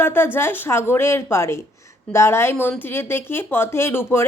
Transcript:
যায় সাগরের পাড়ে, দাঁড়ায় মন্ত্রীরে দেখে পথের উপরে।